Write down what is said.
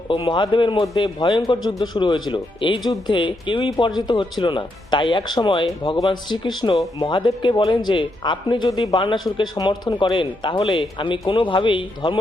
ও মহাদেবের মধ্যে ভয়ঙ্কর যুদ্ধ শুরু হয়েছিল। এই যুদ্ধে কেউই পরাজিত হচ্ছিল না। তাই এক সময় ভগবান শ্রীকৃষ্ণ মহাদেবকে বলেন যে আপনি যদি বাণাসুরকে সমর্থন করেন তাহলে আমি কোনোভাবেই ধর্ম